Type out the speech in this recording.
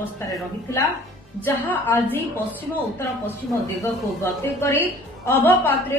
ଅବସ୍ଥାରେ ରହିଥିଲା, ଯାହା ଆଜି ପଶ୍ଚିମ ଉତ୍ତର ପଶ୍ଚିମ ଦିଗକୁ ଗତି କରି ଅବପାତରେ।